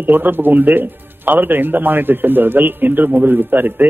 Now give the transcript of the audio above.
தொடர்பு கொண்டு அவர்கள் எந்த மாநிலத்தை சேர்ந்தவர்கள் என்று முதல் விசாரித்து.